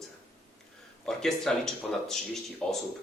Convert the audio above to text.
Orkiestra liczy ponad 30 osób.